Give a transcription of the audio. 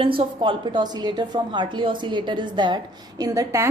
Difference of Colpitts oscillator from Hartley oscillator is that in the tank